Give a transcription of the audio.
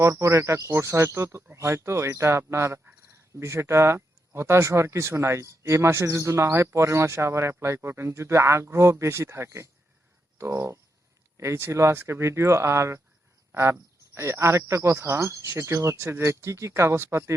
পর পর এটা কোর্স হয়তো এটা আপনার বিষয়টা হতাশ হওয়ার কিছু নাই। এই মাসে যদি না হয় পরের মাসে আবার অ্যাপ্লাই করবেন যদি আগ্রহ বেশি থাকে। তো এই ছিল আজকে ভিডিও। আর আরেকটা কথা, সেটি হচ্ছে যে কি কি কাগজপাতি।